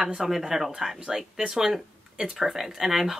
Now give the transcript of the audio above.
Have this on my bed at all times. Like this one, it's perfect. And I'm